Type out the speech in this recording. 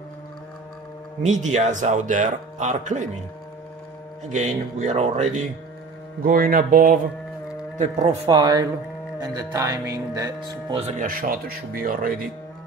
medias out there are claiming. Again, we are already going above the profile and the timing that supposedly a shot should be already.